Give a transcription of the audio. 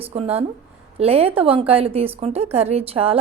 తీసుకున్నాను. లేత వంకాయలు తీసుకుంటే కర్రీ చాలా